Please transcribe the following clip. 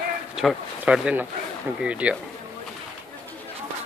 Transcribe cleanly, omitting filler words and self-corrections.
छोड्दैन video.